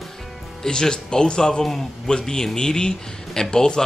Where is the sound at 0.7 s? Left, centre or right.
Centre.